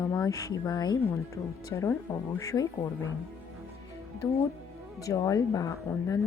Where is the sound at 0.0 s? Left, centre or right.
Left.